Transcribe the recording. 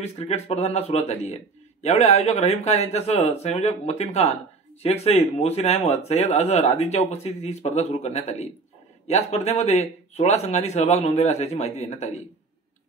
Cricket स्पर्धांना सुरुवात झाली आहे. यावेळी आयोजक रहीम खान यांच्यासह संयोजक मतीन खान, शेख सईद, मोहसिन अहमद, सय्यद अझहर आदींच्या उपस्थितीत ही स्पर्धा सुरू करण्यात आली. या स्पर्धेमध्ये 16 संघांनी सहभाग नोंदवला असल्याची माहिती देण्यात आली.